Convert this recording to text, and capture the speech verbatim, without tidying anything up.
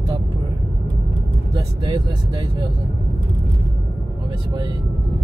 Tá por do S dez no S dez mesmo, né? Vamos ver se vai.